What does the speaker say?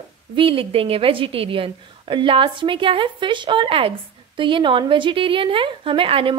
We लिख देंगे, vegetarian. और लास्ट में क्या है? फिश और एग्स, तो ये नॉन वेजिटेरियन है, हमें एनिमल।